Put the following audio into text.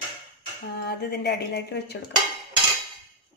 അത് ഇതിന്റെ അടിയിലായിട്ട് വെച്ച് കൊടുക്കാം.